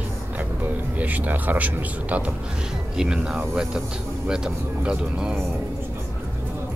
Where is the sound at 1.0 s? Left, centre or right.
Right.